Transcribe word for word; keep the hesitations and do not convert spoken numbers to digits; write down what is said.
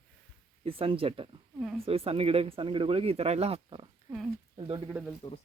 ಇದು ಸಣ್ಣ jet. So ಈ ಸಣ್ಣ ಗಿಡ, ಸಣ್ಣ ಗಿಡಗಳಿಗೆ ಈ ಥರ ಎಲ್ಲ ಹಾಕ್ತಾರೆ. ಇಲ್ಲಿ ದೊಡ್ಡ ಗಿಡದಲ್ಲಿ ತೋರಿಸ್.